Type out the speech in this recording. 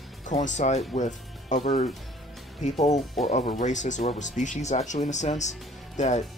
coincide with other people or other races or other species, actually, in a sense, that